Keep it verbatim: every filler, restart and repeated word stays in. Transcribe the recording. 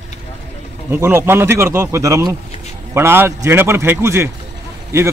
હું કોઈનું અપમાન નથી કરતો, કોઈ ધર્મનું, પણ આ જેણે પણ ફેંક્યું છે એ.